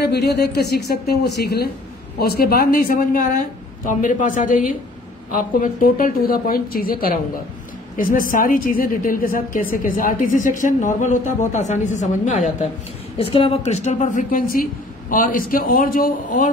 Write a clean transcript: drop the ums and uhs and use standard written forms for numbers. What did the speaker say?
Video देख के सीख सकते हैं वो सीख लें, और उसके बाद नहीं समझ में आ रहा है तो आप मेरे पास आ जाइए, आपको मैं total to the point चीजें कराऊंगा। इसमें सारी चीजें डिटेल के साथ कैसे कैसे, RTC section normal होता है, बहुत आसानी से समझ में आ जाता है। इसके अलावा क्रिस्टल पर फ्रीक्वेंसी और इसके और जो और।